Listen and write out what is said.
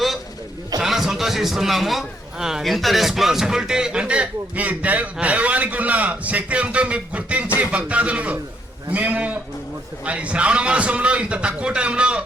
చాలా సంతోషిస్తున్నాము. ఇంత రెస్పాన్సిబిలిటీ అంటే ఈ దైవానికి ఉన్న శక్తి ఏమిటో మీకు గుర్తించి భక్తాదులు మేము ఈ శ్రావణ మాసంలో ఇంత తక్కువ టైంలో.